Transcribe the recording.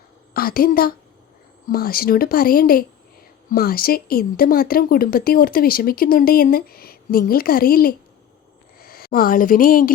അതെന്താ മാഷിനോട് പറയണ്ടേ? മാഷ് എന്തുമാത്രം കുടുംബത്തെ ഓർത്ത് വിഷമിക്കുന്നുണ്ട് എന്ന് നിങ്ങൾക്കറിയില്ലേ? മാളുവിനെയെങ്കിലും.